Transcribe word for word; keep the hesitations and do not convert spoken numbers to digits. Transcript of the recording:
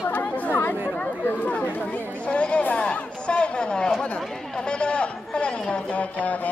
それでは最後の止めの花火の提供です。